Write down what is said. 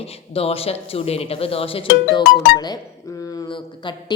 ദോശ ചുടുകയാണ്. അപ്പോൾ ദോശ ചുട്ട് നോക്കുമ്പോൾ കട്ടി.